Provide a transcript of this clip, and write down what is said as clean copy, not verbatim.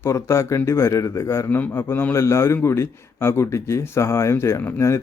പുറത്താക്കേണ്ടി വരരുത്. കാരണം അപ്പോൾ നമ്മളെല്ലാവരും കൂടി ആ കുട്ടിക്ക് സഹായം ചെയ്യണം. ഞാൻ.